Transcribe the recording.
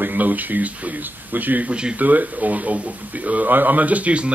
No cheese, please. Would you do it? Or I'm just using